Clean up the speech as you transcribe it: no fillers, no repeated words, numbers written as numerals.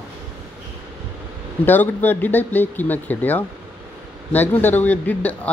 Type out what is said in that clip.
انٹیروگیٹو ہے، Did I play? کی میں کھیڈیا؟ Negative interrogative, did